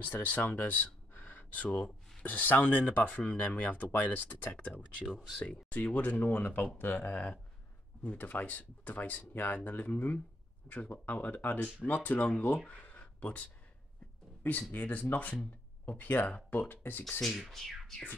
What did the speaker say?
Instead of sounders. So there's a sounder in the bathroom, then we have the wireless detector, which you'll see. So you would have known about the new device in here in the living room, which was added not too long ago, but recently there's nothing up here. But as you can see, if you